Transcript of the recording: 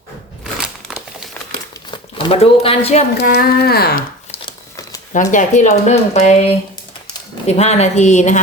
เอามาดูการเชื่อมค่ะ หลังจากที่เรานึ่งไป 15 นาทีนะคะ